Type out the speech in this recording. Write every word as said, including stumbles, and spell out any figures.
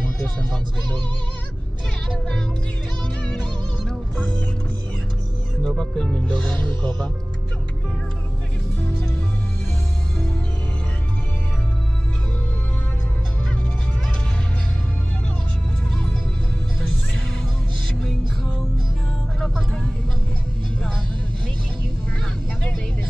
Kia xem phòng ở Biển Đông. No parking. No parking mình đâu có nhu cầu park. No parking. Making U-turn on Campbell Davis.